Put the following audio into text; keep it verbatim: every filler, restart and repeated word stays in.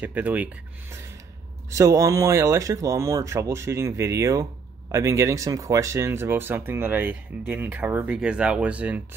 Tip of the week. So on my electric lawnmower troubleshooting video, I've been getting some questions about something that I didn't cover because that wasn't